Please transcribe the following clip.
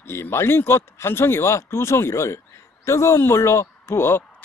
이 말린 꽃 한 송이와 두 송이를 뜨거운 물로 부어.